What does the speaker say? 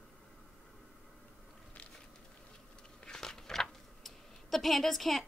The pandas can't